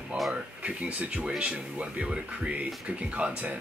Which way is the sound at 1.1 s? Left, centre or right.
Centre.